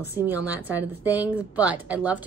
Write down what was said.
You'll see me on that side of the things, but I love to